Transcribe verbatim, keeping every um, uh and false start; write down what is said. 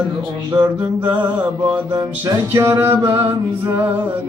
On dördünde badem şekere benzer.